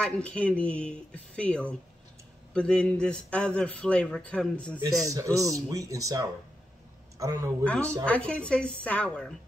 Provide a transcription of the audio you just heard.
Cotton candy feel, but then this other flavor comes and says, boom. It's sweet and sour. I don't know where the sour I can't say sour.